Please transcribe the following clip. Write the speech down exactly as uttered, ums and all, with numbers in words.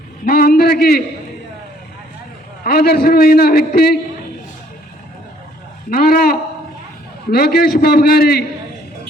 మా అందరికీ ఆదర్శమైన వ్యక్తి నారా లోకేష్ బాబు గారి.